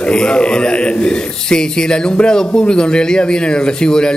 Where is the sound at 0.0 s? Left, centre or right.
Centre.